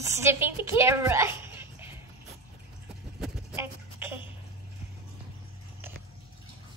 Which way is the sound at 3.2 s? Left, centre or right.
Centre.